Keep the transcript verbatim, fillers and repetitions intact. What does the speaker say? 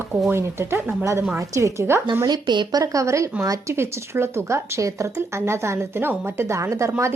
Coin ഇട്ടിട്ട് നമ്മളത് മാറ്റി വെക്കുക. നമ്മൾ ഈ പേപ്പർ കവറിൽ മാറ്റി വെച്ചിട്ടുള്ള തുക ക്ഷേത്രത്തിൽ അന്നദാനത്തിനോ മറ്റ് ദാനധർമാദി.